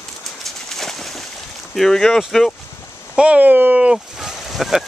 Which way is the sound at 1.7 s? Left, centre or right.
Centre.